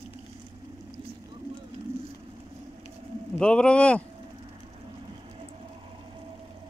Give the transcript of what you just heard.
Добро, бе.